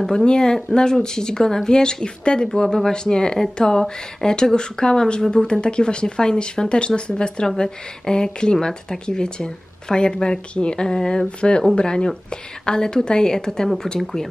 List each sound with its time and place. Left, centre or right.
0.0 s a woman's voice: centre
11.2 s a woman's voice: left; by 14.2 s centre